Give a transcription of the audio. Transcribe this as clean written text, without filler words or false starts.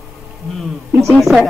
জি sir.